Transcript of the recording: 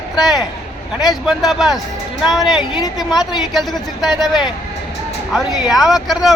ಗಣೇಶ್ ಬಂದೋಬಸ್ತ್, ಚುನಾವಣೆ, ಈ ರೀತಿ ಮಾತ್ರ ಈ ಕೆಲಸಗಳು ಸಿಗ್ತಾ ಇದ್ದಾವೆ. ಅವರಿಗೆ ಯಾವ ಕರೆದ.